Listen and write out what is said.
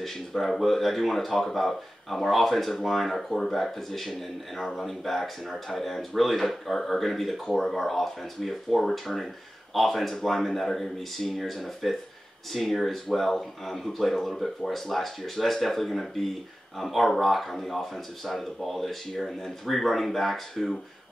But I do want to talk about our offensive line, our quarterback position, and our running backs and our tight ends really are going to be the core of our offense. We have four returning offensive linemen that are going to be seniors and a fifth senior as well, who played a little bit for us last year. So that's definitely going to be our rock on the offensive side of the ball this year. And then three running backs who